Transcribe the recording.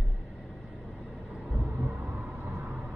(no speech)